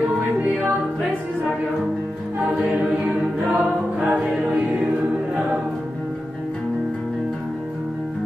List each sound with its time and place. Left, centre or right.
3.5 s choir: centre